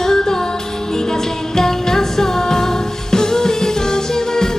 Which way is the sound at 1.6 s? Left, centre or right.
Centre.